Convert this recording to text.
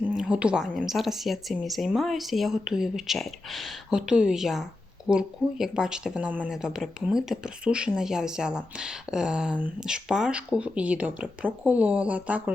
готуванням. Зараз я цим і займаюся, я готую вечерю. Готую я курку, як бачите, вона в мене добре помита, просушена. Я взяла шпажку, її добре проколола, також.